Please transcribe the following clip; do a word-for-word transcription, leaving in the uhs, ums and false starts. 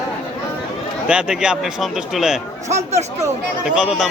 তাতে কি আপনি সন্তুষ্ট? সন্তুষ্ট। কত দাম?